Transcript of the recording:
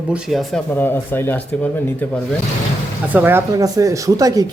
বড়শি আছে, আপনারা চাইলে আসতে পারবেন, নিতে পারবেন। আচ্ছা ভাই, আপনার কাছে সুতা কি?